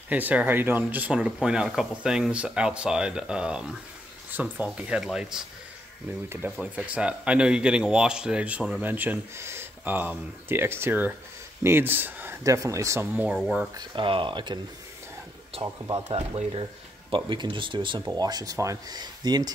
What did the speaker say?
Hey Sarah, how you doing? Just wanted to point out a couple things outside. Some faulty headlights. I mean, we could definitely fix that. I know you're getting a wash today. I just wanted to mention the exterior needs definitely some more work. I can talk about that later, but we can just do a simple wash. It's fine. The interior.